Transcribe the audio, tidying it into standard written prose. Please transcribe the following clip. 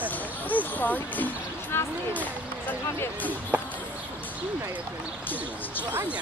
To jest koń. 13 za 2 metra. Silna jest. Bo Ania.